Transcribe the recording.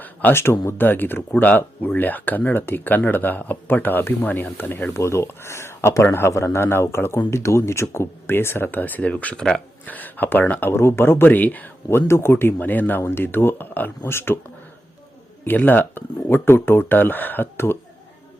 ಅಷ್ಟು ಮುದ್ದಾಗಿದ್ರು ಕೂಡ ಒಳ್ಳೆಯ ಕನ್ನಡತಿ, ಕನ್ನಡದ ಅಪ್ಪಟ ಅಭಿಮಾನಿ ಅಂತಾನೆ ಹೇಳ್ಬೋದು. ಅಪರ್ಣ ಅವರನ್ನ ನಾವು ಕಳ್ಕೊಂಡಿದ್ದು ನಿಜಕ್ಕೂ ಬೇಸರ ತರಿಸಿದೆ ವೀಕ್ಷಕರ. ಅಪರ್ಣ ಅವರು ಬರೋಬ್ಬರಿ 1 ಕೋಟಿ ಮನೆಯನ್ನ ಹೊಂದಿದ್ದು, ಆಲ್ಮೋಸ್ಟ್ ಎಲ್ಲ ಒಟ್ಟು ಟೋಟಲ್ 10.